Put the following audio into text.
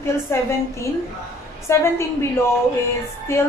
Till 17. 17 below is still